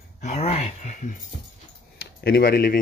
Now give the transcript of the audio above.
All right. Anybody living?